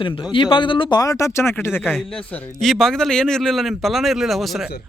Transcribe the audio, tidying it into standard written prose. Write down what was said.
ನಿಮ್ಮದು ಈ ಭಾಗದಲ್ಲೂ ಭಾಳ ಟಾಪ್ ಚೆನ್ನಾಗಿ ಕಟ್ಟಿದೆ ಕಾಯಿ. ಇಲ್ಲೇ ಸರ್. ಈ ಭಾಗದಲ್ಲಿ ಏನೂ ಇರಲಿಲ್ಲ, ನಿಮ್ಮ ಫಲನೇ ಇರಲಿಲ್ಲ ಹೊಸರೆ.